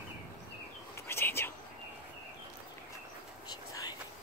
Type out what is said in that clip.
Where's Angel? She's hiding.